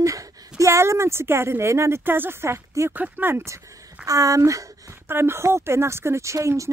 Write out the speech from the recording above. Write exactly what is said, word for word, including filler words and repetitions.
The elements are getting in and it does affect the equipment. Um, but I'm hoping that's gonna change now.